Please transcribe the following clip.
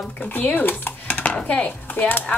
I'm confused. Okay, we have